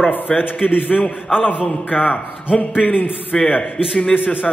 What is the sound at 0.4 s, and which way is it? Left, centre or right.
Speech, left.